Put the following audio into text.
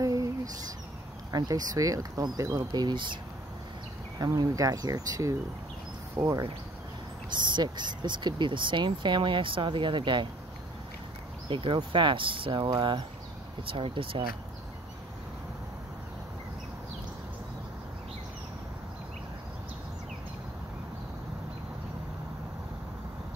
Aren't they sweet? Look at the little babies. How many we got here? 2, 4, 6. This could be the same family I saw the other day. They grow fast, so it's hard to tell.